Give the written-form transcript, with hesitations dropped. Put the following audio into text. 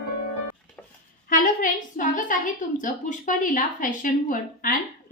Hello friends, स्वागत आहे तुमचं पुष्पालीला fashion world and.